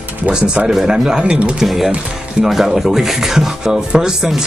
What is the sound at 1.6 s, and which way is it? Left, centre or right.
Speech, centre.